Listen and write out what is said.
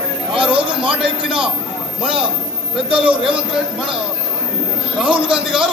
ఆ రోజు మాట ఇచ్చిన మన పెద్దలు రేవంత్ రెడ్డి, మన రాహుల్ గాంధీ గారు.